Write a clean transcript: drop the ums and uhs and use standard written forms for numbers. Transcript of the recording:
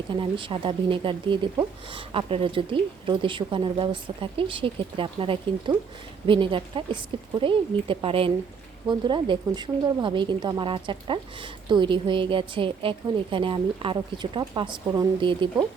এখানে আমি সাদা ভিনেগার দিয়ে দেব। আপনারা যদি রোদে শুকানোর ব্যবস্থা থাকে সেক্ষেত্রে আপনারা কিন্তু ভিনেগারটা স্কিপ করে নিতে পারেন। বন্ধুরা দেখুন, সুন্দরভাবেই কিন্তু আমার আচারটা তৈরি হয়ে গেছে। এখন এখানে আমি আরও কিছুটা পাঁচফোড়ন দিয়ে দিব।